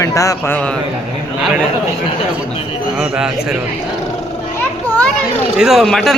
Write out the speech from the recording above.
ಹೌದಾ, ಸರಿ, ಓಕೆ. ಇದು ಮಟನ್.